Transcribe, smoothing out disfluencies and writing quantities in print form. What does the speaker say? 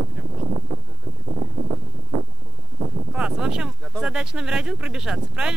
Меня можно был конфликт. Класс. В общем, Готово? Задача номер один — пробежаться, правильно?